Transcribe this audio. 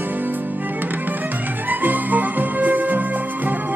(no speech)